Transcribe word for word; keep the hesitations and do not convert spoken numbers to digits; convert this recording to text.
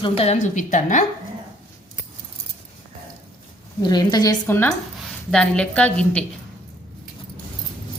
ఉంటుందని చూపిస్తానా. మీరు ఎంత చేసుకున్నా దాని లెక్క గింతే.